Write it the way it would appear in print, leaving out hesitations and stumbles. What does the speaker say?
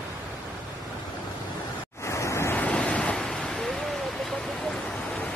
(no speech)